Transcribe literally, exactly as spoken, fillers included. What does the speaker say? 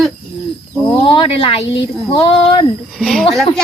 โอ้ได้หลายอีหลีทุกคน รับ